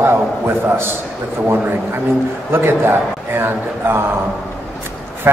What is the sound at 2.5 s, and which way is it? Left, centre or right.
A man's voice, right.